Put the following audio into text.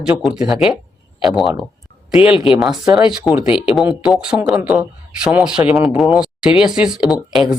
করতে থাকে avocado. তেলকে moisturise করতে এবং ত্বক সংক্রান্ত সমস্যা যেমন ব্রণ, সোরিয়াসিস এবং।